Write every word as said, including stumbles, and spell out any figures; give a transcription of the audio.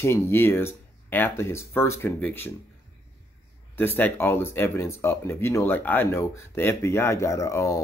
ten years after his first conviction to stack all this evidence up. And if you know, like I know, the F B I got a um.